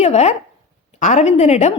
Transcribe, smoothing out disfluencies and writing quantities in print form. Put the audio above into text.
அரவிந்தனிடம்.